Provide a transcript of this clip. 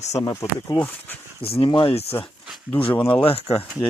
Саме потекло, знімається, дуже вона легка. Я